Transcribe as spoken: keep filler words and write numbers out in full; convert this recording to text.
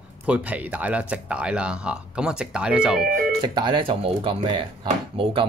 配皮帶啦、直帶啦嚇。咁啊直帶咧就直帶咧就冇咁咩嚇，冇咁。